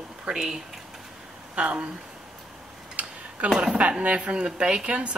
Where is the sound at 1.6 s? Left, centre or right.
Right.